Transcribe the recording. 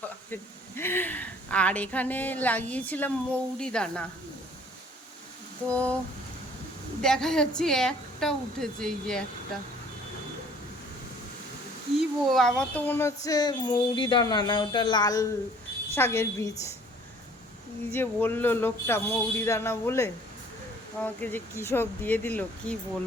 হবে। আর এখানে লাগিয়েছিলাম মৌরি দানা, তো দেখা যাচ্ছে একটা উঠেছে, এই যে একটা। কি আমার তো মনে হচ্ছে মৌরি দানা না, ওটা লাল শাকের বীজ। কি যে বললো লোকটা মৌরি দানা বলে আমাকে যে কী সব দিয়ে দিল, কি বলবো।